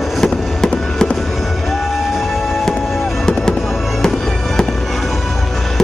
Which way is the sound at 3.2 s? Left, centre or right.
Centre.